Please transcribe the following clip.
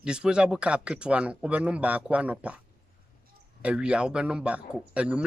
Disposable cup ketewa no, wobɛnom baako anɔpa, awia wobɛnom baako, anwummerɛ.